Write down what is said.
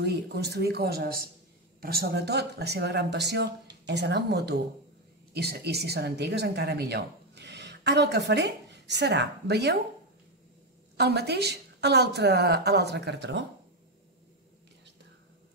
Construir coses, però sobretot la seva gran passió és anar amb moto. I si són antigues encara millor. Ara el que faré serà, veieu, el mateix a l'altre cartró.